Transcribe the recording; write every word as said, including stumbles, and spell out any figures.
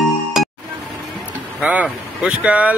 हाँ, पुष्कल।